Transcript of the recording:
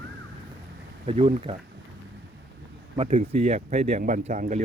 พะยูนกะ มาถึงสี่แยกไฟแดงบ้านฉางก็เลี้ยว